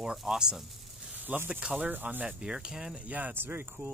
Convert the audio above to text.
Or awesome. Love the color on that beer can. Yeah, it's very cool.